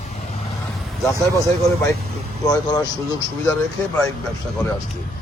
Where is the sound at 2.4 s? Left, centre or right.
Centre.